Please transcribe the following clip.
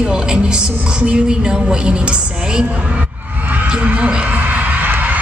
And you so clearly know what you need to say, you'll know it.